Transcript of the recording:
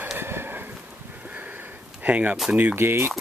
Hang up the new gate.